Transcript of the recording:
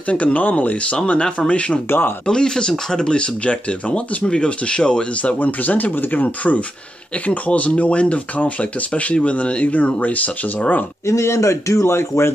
Think anomaly, some an affirmation of God. Belief is incredibly subjective, and what this movie goes to show is that when presented with a given proof, it can cause no end of conflict, especially within an ignorant race such as our own. In the end, I do like where